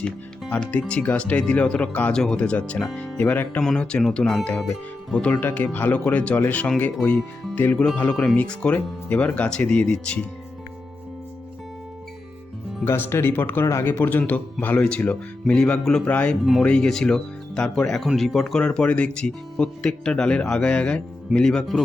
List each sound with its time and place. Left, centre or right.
0.5 s speech: centre
3.6 s speech: centre
5.2 s speech: left
12.8 s speech: left; by 18.6 s centre
18.6 s speech: centre